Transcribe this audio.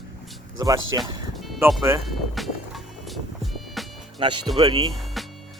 Zobaczcie, dopy. Nasi tu byli.